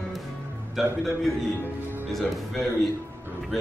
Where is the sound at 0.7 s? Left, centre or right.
Centre.